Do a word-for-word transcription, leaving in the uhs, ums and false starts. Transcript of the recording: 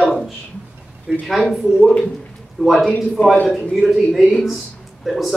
Challenge, who came forward, who identified the community needs that were.